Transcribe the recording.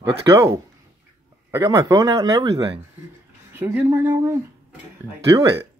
Let's go. I got my phone out and everything. Should we get him right now, Ron? Do it.